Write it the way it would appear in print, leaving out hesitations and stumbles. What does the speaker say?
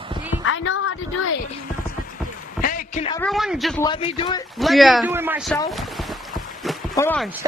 I know how to do it. Hey, can everyone just let me do it? Let me do it myself. Hold on.